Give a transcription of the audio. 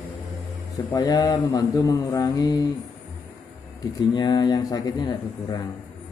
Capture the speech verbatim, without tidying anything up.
Supaya membantu mengurangi giginya yang sakitnya tidak berkurang.